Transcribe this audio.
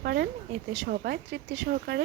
পারেন, এতে সবাই তৃপ্তি সহকারে।